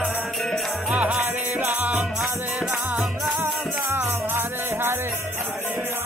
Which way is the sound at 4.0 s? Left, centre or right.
Right.